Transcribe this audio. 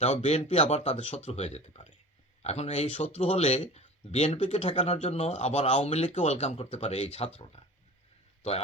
তাও বিএনপি আবার তাদের শত্রু হয়ে যেতে পারে। এখন এই শত্রু হলে বিএনপিকে ঠেকানোর জন্য আবার আওয়ামী লীগকে welcome করতে পারে এই ছাত্ররা। তো।